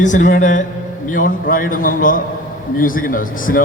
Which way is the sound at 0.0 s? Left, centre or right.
Left.